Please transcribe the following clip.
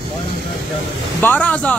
12,000।